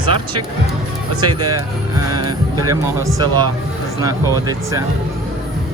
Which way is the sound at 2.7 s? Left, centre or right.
Centre.